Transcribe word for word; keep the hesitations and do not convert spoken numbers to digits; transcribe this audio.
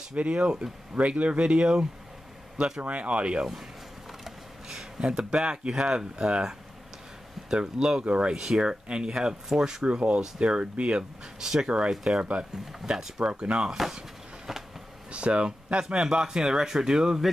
Video, regular video, left and right audio. At the back you have uh, the logo right here, and you have four screw holes. There would be a sticker right there, but that's broken off. So that's my unboxing of the RetroDuo video.